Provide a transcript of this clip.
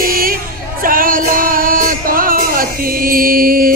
चला कति।